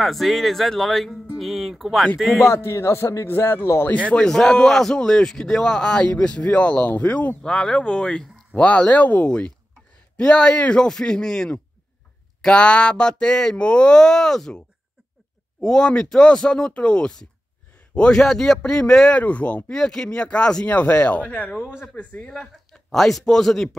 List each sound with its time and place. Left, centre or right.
0.0 s a man's voice: centre
2.4 s speech: left
3.3 s a man's voice: left
4.3 s a man's voice: centre; by 7.3 s left
7.4 s a man's voice: centre
15.6 s a man's voice: centre
18.2 s a man's voice: centre
19.1 s speech: left
22.2 s a man's voice: centre